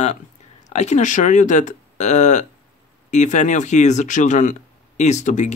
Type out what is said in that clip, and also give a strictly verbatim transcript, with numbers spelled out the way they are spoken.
I can assure you that uh, if any of his children is to be